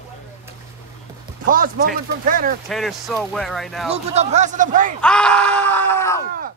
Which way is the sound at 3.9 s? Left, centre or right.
Centre.